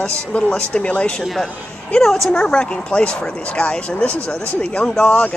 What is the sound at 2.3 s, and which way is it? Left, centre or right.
Speech, centre.